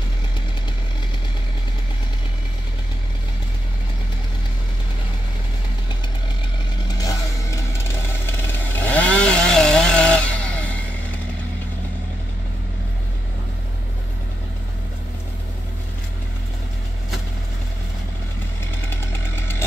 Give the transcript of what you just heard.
(no speech)